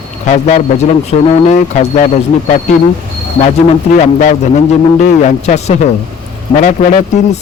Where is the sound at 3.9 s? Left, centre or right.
Left.